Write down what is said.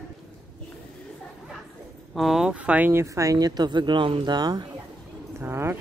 O, fajnie, fajnie to wygląda. Tak.